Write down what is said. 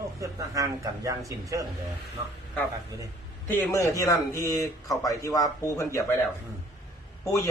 คือห่างกันอย่างสิ้นเชิงเลยเนาะ ครับ คักอยู่ดิ ที่มือที่นั่นที่เข้าไปที่ว่าปูเพิ่นเหยียบไปแล้ว อืม ปูเหยียบ